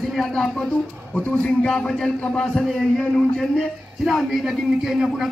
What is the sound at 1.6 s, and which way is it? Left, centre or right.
Speech, centre.